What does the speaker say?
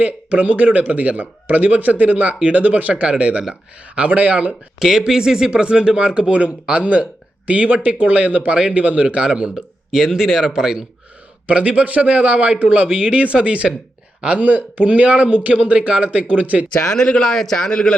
പ്രമുഖരുടെ പ്രതികരണം, പ്രതിപക്ഷത്തിരുന്ന ഇടതുപക്ഷക്കാരുടേതല്ല. അവിടെയാണ് KPCC പ്രസിഡന്റുമാർക്ക് പോലും അന്ന് തീവട്ടിക്കൊള്ള എന്ന് പറയേണ്ടി വന്നൊരു കാലമുണ്ട്. എന്തിനേറെ പറയുന്നു, പ്രതിപക്ഷ നേതാവായിട്ടുള്ള VD Satheesan അന്ന് പുണ്യാളൻ മുഖ്യമന്ത്രി കാലത്തെക്കുറിച്ച് ചാനലുകളായ ചാനലുകൾ.